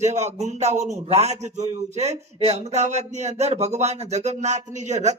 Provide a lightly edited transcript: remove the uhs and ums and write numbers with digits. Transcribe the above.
જેવા ગુંડાઓનું રાજ જોયું છે. એ અમદાવાદની અંદર ભગવાન જગન્નાથની જે રથ